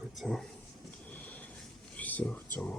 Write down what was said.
Це все в цьому.